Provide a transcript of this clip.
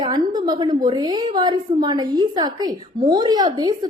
அன்பு மகனும் ஒரே வாரிசுமான ஈசாக்கை மோரியா தேச.